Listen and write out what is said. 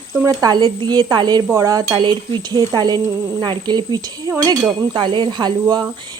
তোমরা তালের দিয়ে তালের বড়া, তালের পিঠে, তালের নারকেল পিঠে, অনেক রকম তালের হালুয়া।